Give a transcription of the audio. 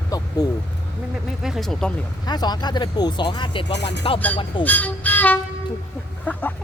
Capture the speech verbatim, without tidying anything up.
ตกปู่ ไม่ไม่ไม่ไม่เคยส่งต้อมเลยเหรอ ห้าสองเก้าจะเป็นปู่สองห้าเจ็ดวังวันต้อมวังวันปู่